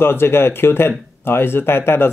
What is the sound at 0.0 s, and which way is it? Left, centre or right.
Speech, left.